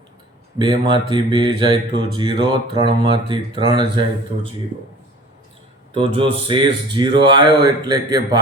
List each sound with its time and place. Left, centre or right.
0.6 s speech: centre
5.9 s speech: right